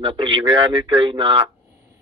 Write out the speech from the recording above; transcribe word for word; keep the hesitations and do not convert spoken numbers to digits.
На преживеаните и на